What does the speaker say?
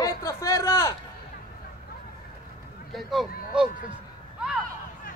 Entra Ferra! Ok, oh, oh.